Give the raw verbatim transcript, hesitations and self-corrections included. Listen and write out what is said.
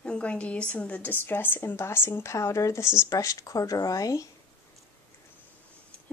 I'm going to use some of the Distress Embossing Powder. This is brushed corduroy.